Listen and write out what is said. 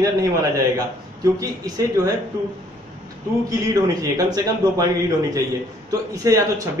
नहीं माना जाएगा, क्योंकि इसे जो है 2 की लीड होनी चाहिए, कम से कम 2 पॉइंट की लीड होनी चाहिए। तो इसे या तो 26।